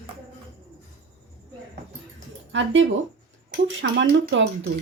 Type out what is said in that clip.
আর দেব খুব সামান্য টক দই।